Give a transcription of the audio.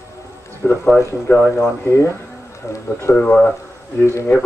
There's a bit of faking going on here, and the two are using every